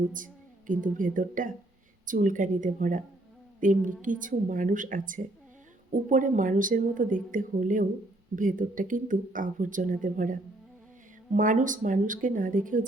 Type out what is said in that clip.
কিন্তু ভেতরটা চুলকানিতে ভরা। তেমনি কিছু মানুষ আছে, উপরে মানুষের মতো দেখতে হলেও ভেতরটা কিন্তু আবর্জনাতে ভরা। মানুষ মানুষকে না দেখেও।